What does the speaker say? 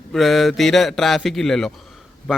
തീരെ ട്രാഫിക് ഇല്ലല്ലോ. അപ്പം.